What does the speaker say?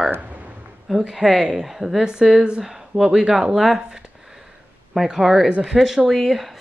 Okay, this is what we got left. My car is officially